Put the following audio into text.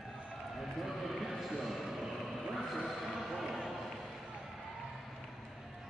Antonio Castro of Nebraska on vault.